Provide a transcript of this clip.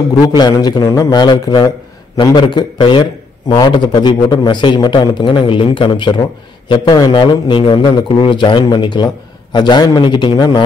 குரூப்பில் இணைஞ்சிக்கணுன்னா மேலே இருக்கிற நம்பருக்கு பெயர், மாவட்டத்தை பதிவு போட்டு ஒரு மெசேஜ் மட்டும் அனுப்புங்க. நாங்கள் லிங்க் அனுப்பிச்சிடுறோம். எப்போ வேணாலும் நீங்கள் வந்து அந்த குழுவில் ஜாயின் பண்ணிக்கலாம். அது ஜாயின் பண்ணிக்கிட்டிங்கன்னா.